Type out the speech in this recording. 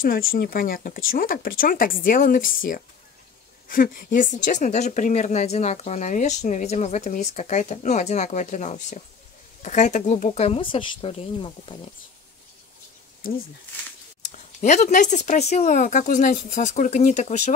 Очень непонятно, почему так, причем так сделаны все. Если честно, даже примерно одинаково навешаны. Видимо, в этом есть какая-то, ну, одинаковая длина у всех. Какая-то глубокая мысль, что ли, я не могу понять. Не знаю. Меня тут Настя спросила, как узнать, во сколько ниток вышивать.